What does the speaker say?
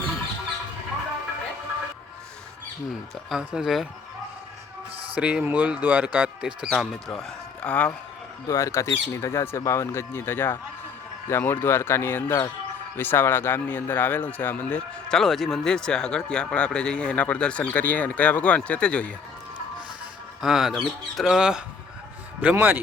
તો આ શું છે? શ્રી મૂળ દ્વારકા તીર્થધામ. મિત્રો, આ દ્વારકાધીશની ધજા છે, 52 ગજની ધજા, જ્યાં મૂળ દ્વારકાની અંદર વિસાવાડા ગામની અંદર આવેલું છે આ મંદિર. ચાલો, હજી મંદિર છે આગળ, ત્યાં પણ આપણે જઈએ, એના પર દર્શન કરીએ અને કયા ભગવાન છે તે જોઈએ. હા, તો મિત્ર, બ્રહ્માજી.